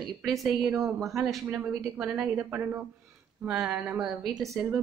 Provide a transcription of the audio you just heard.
இப்படி செய்யணும், மகாலட்சுமி நம்ம வீட்டுக்கு வரணும்னா இதை பண்ணணும், நம்ம வீட்டில் செல்வம்.